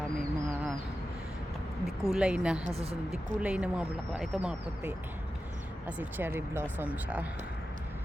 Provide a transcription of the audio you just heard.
May mga dikulay na, sa susunod, dikulay na mga bulaklak. Ito mga puti. Kasi cherry blossom siya.